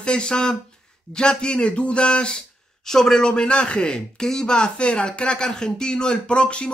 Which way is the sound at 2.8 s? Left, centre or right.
Centre.